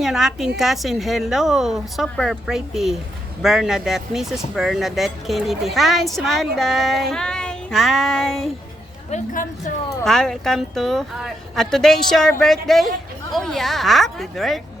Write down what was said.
Yung aking cousin, hello, super pretty. Bernadette, Mrs. Bernadette Kennedy. Hi, smile, day. Hi. Hi. Welcome to Hi, welcome to. Today is your birthday? Oh yeah. Happy birthday.